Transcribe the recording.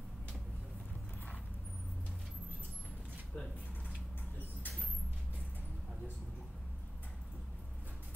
Так. Yes.